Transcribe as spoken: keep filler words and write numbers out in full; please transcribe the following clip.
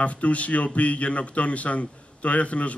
Αυτούς οι οποίοι γενοκτόνησαν το έθνος.